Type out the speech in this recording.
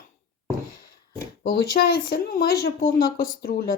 Получається, ну, майже повна каструля.